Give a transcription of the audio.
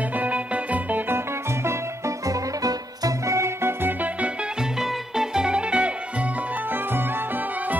(no speech)